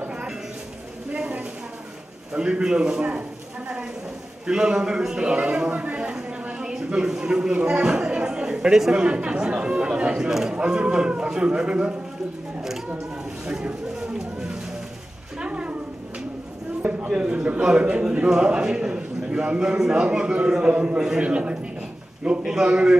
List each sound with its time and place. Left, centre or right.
1.1 s a sound: right
2.3 s a man's voice: centre
5.8 s a sound: right
7.1 s speech: centre
13.5 s a man's voice: centre
17.1 s a man's voice: right